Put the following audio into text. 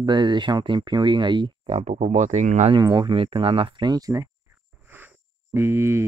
Deixar um tempinho ele aí. Daqui a pouco eu boto ele lá no movimento lá na frente, né? E.